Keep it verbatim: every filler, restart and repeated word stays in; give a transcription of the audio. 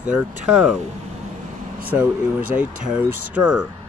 Their toe. So it was a toaster.